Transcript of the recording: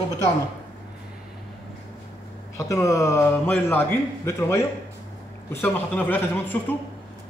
بتاعنا حطينا مية للعجين، لتر مية، والسمنه حطيناها في الآخر زي ما أنتم شفتوا.